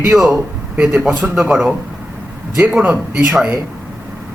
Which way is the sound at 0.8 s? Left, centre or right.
Centre.